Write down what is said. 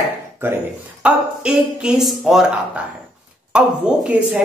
करेंगे। अब एक केस और आता है, अब वो केस है।